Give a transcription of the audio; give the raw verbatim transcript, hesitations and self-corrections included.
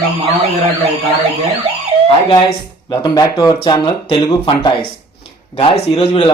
మామూలుగా తిరగట్లేదు కార్ అయితే. Hi guys, welcome back to our channel Telugu Fun Toys. Guys, ఈరోజు వీడియోలో.